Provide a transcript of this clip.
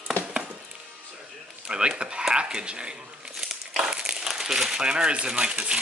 I like the packaging. So the planner is in like this